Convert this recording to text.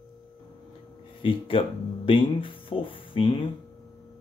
Fica bem fofinho.